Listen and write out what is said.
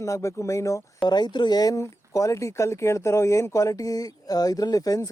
ಆಗಬೇಕು ಮೈನು. ರೈತರು ಏನ್ ಕ್ವಾಲಿಟಿ ಕಲ್ಲು ಕೇಳ್ತಾರೋ, ಏನ್ ಕ್ವಾಲಿಟಿ ಇದರಲ್ಲಿ ಫೆನ್ಸ್.